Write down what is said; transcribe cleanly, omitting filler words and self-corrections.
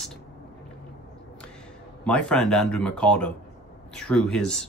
My friend Andrew Mercado, through his